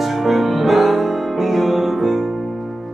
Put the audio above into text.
To remind me of you.